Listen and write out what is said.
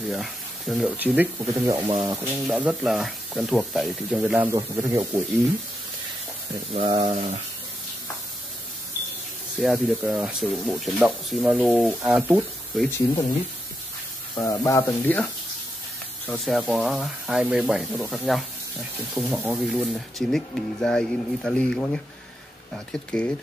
Thì thương hiệu Chinic, một cái thương hiệu mà cũng đã rất là quen thuộc tại thị trường Việt Nam rồi, một cái thương hiệu của Ý. Và xe thì được sử dụng bộ chuyển động Shimano Altus với 9 con lít và 3 tầng đĩa, cho xe có 27 tốc độ khác nhau. Đây, trên khung họ có ghi luôn này, Chinic Design in Italy các bác nhé, thiết kế.